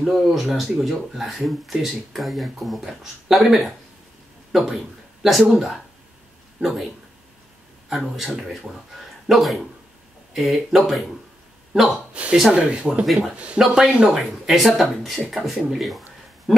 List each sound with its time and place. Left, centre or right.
0.0 s speech: centre
7.9 s speech: centre
12.1 s a sound: centre
12.4 s speech: centre
14.2 s speech: centre
16.5 s a sound: centre